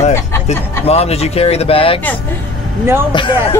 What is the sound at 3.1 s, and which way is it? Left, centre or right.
Speech, centre.